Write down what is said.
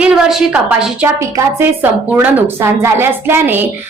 वर्षी कपाशीच्या पिकाचे संपूर्ण नुकसान झाले असल्याने.